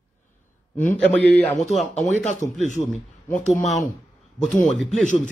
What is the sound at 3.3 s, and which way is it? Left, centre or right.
A man's voice, centre.